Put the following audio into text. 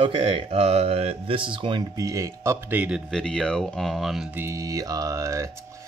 Okay, this is going to be a updated video on the